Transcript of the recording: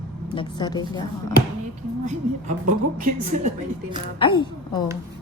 Nagsarili ako. Abagok sila. Ay, oh.